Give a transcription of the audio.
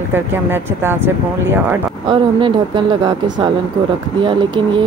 करके हमने अच्छे तरह से भून लिया और हमने ढक्कन लगा के सालन को रख दिया। लेकिन ये